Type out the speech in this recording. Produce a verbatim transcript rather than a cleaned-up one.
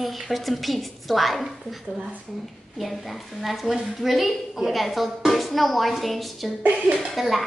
Rest in peace, slime. That's the last one. Yeah, that's the last one. Really? Oh my god, so there's no more, there's just the last.